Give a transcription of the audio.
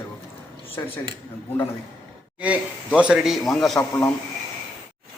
சரி சரி, குண்டான வை. Okay, dosa ready, வாங்க சாப்பிட்லாம்.